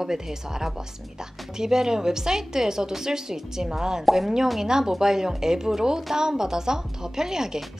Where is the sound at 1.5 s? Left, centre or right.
Centre.